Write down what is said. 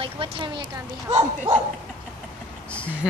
Like, what time are you gonna be home?